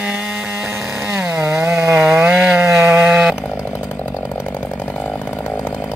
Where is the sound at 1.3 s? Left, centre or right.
Right.